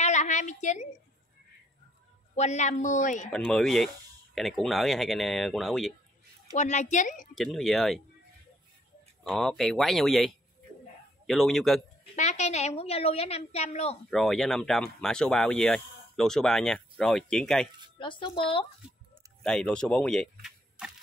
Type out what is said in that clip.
Là 29. Quỳnh là 10. Quỳnh 10 quý vị. Cây này củ nở nha, hai cây này củ nở quý vị. Quỳnh là 9. 9 quý vị ơi. Đó, cây quái nha quý vị. Giao lưu nhiêu cân? Ba cây này em cũng giao lưu giá 500 luôn. Rồi giá 500, mã số 3 quý vị ơi. Lô số 3 nha. Rồi chuyển cây. Lô số 4. Đây lô số 4 quý vị.